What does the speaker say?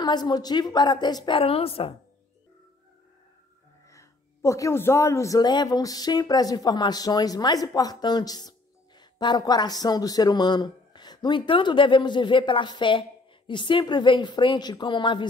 Mais motivo para ter esperança. Porque os olhos levam sempre as informações mais importantes para o coração do ser humano. No entanto, devemos viver pela fé e sempre ver em frente como uma visão.